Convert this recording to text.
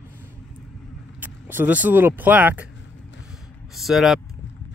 So this is a little plaque set up.